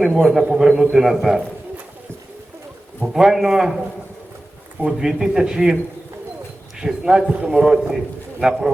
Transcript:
Не можна повернути назад. Буквально у 2016 році на